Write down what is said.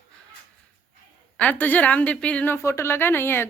આ તો જો રામદેવ પીરનો ફોટો લગાવે ને અહીંયા.